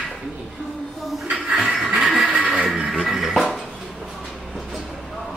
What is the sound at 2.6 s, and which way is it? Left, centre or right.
Music, centre.